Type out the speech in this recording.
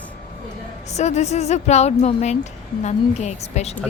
So this is a proud moment ನನಗೆ especially.